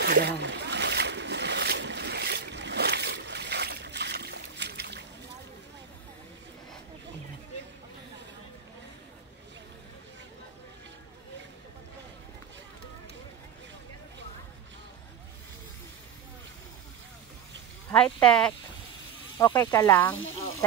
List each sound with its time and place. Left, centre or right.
0.0 s splash: right
17.9 s speech: centre